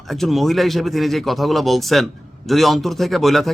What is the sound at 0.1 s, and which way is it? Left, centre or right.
Speech, centre.